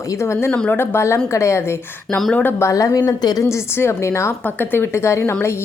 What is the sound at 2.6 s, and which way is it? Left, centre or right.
Speech, left.